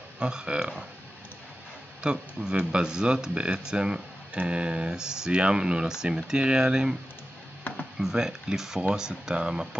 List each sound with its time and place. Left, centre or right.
0.2 s speech: centre
2.0 s speech: centre
8.0 s speech: centre